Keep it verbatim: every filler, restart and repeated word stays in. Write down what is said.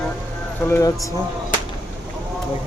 চলে যাচ্ছে। দেখেন।